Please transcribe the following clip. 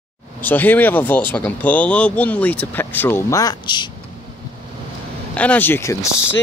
So here we have a Volkswagen Polo, 1 litre petrol match. And as you can see,